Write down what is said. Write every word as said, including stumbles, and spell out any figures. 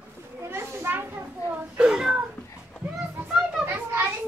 Wir müssen weiter forschen. Hallo. Wir müssen weiter forschen.